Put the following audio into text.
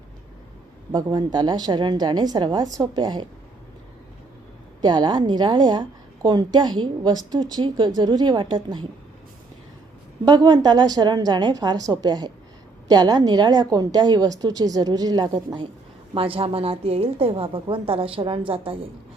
भगवंताला शरण जाणे सर्वात सोपे आहे. त्याला निराळ्या कोणत्याही वस्तूची जरुरी वाटत नाही. भगवंताला शरण जाणे फार सोपे आहे. त्याला निराळ्या कोणत्याही वस्तूची जरुरी लागत नाही. माझ्या मनात येईल तेव्हा भगवंताला शरण जाता येईल.